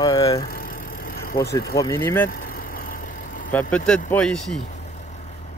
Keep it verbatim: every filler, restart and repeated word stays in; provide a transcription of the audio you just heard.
Euh, je crois que c'est trois millimètres. Enfin, peut-être pas ici.